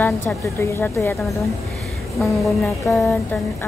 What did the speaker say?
171 ya teman-teman, menggunakan.